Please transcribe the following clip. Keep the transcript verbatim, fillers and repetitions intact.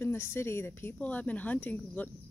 In the city that people have been hunting look.